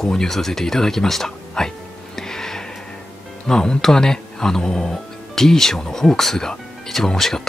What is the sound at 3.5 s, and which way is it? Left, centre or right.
Speech, centre.